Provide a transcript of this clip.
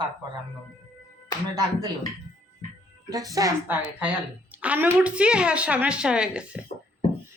তারপর আমি ডাক দিল। দেখছেন? নাস্তা আগে খাইয়ালি। আমি উঠছি, হ্যাঁ, সমস্যা হয়ে গেছে।